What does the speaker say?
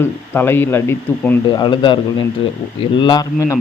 தலையில் அடித்து கொண்டு அழுதார்கள் என்று எல்லாருமே.